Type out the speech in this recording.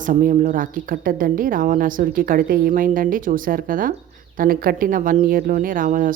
సమయంలో రాఖీ కట్టద్దండి. రావణాసురుడికి కడితే ఏమైందండి చూశారు కదా. తనకు కట్టిన 1 ఇయర్లోనే.